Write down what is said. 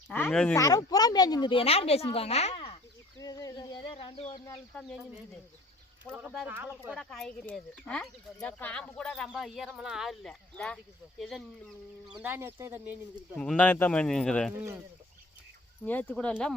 தரவு பூரா மேய்ஞ்சுங்குது. என்ன பேசினுக்கோங்க? இது ஏதோ ரெண்டு ஒரு நாள் தான் மேய்ஞ்சுங்குது. புழக்க பாரு, புழக்க கூட காய கிடையாது. இந்த காம்பு கூட ரொம்ப ஈரமெல்லாம் ஆறல. ஏதோ முந்தா நேத்து இதை மேய்ஞ்சுங்குது. முந்தானே தான் மேய்ஞ்சுங்குது. நேற்று கூட இல்லை.